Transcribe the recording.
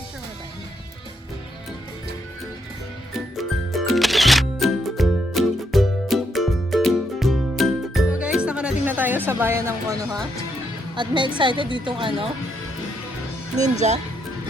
Picture muna tayo. So guys, nakarating na tayo sa bayan ng Konoha. At may excited ditong ano, ninja.